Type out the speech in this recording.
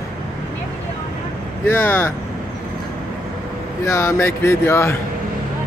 Yeah, make video.